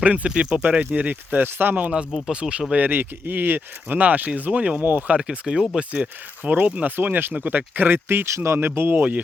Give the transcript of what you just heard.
Принципі, попередній рік теж саме у нас був посушливий рік. І в нашій зоні, в умовах Харківської області, хвороб на соняшнику так критично не було їх.